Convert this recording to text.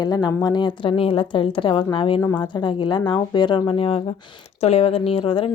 ಎಲ್ಲ ನಮ್ಮ ಮನೆ ಹತ್ರನೇ ಎಲ್ಲ ತಳ್ತಾರೆ. ಅವಾಗ ನಾವೇನು ಮಾತಾಡೋಗಿಲ್ಲ. ನಾವು ಬೇರೆಯವ್ರ ಮನೆಯಾಗ ತೊಳೆಯುವಾಗ ನೀರು ಹೋದರೆ.